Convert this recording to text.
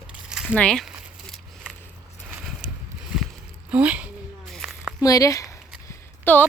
ไหน โอ้ย เมื่อยเด้ โต